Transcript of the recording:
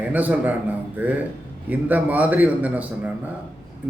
என்ன சொல்கிறான்னா வந்து இந்த மாதிரி வந்து என்ன சொன்னான்னா,